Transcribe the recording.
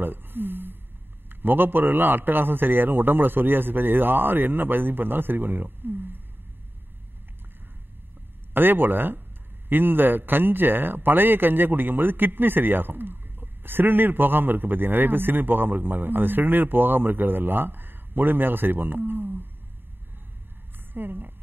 முகப்பருவெல்லாம் அட்டகாசம் சரியாயிரும். உடம்புல சொரியாசிஸ் யார் என்ன பாதிப்பு இருந்தாலும் சரி பண்ணிடும். அதே போல் இந்த கஞ்சை, பழைய கஞ்சை குடிக்கும்பொழுது கிட்னி சரியாகும். சிறுநீர் போகாமல் இருக்குது பற்றி நிறைய பேர் சிறுநீர் போகாமல் இருக்க மாதிரி, அந்த சிறுநீர் போகாமல் இருக்கிறதெல்லாம் முழுமையாக சரி பண்ணும். சரிங்க.